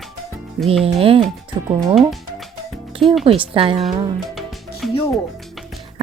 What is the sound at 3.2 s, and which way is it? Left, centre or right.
Speech, right.